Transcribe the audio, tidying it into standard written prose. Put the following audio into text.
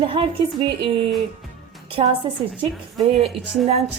Herkes bir kase seçecek ve içinden.